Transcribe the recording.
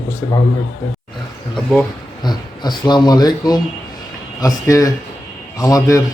করছে, ভালো লাগছে। আব্বু। হ্যাঁ, আসসালামু আলাইকুম। আজকে আমাদের।